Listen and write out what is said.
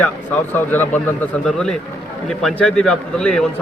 ಸಾವಿರ ಸಾವಿರ ಜನ ಬಂದಂಥ ಸಂದರ್ಭದಲ್ಲಿ ಇಲ್ಲಿ ಪಂಚಾಯತಿ ವ್ಯಾಪ್ತದಲ್ಲಿ ಒಂದು.